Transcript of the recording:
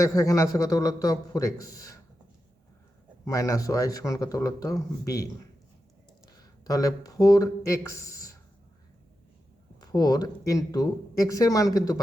দেখো, এখানে আছে কত বলতো? Four x minus Y সমান কত বলতো? বি। তাহলে four x, four into এক্সের মান কিন্তু।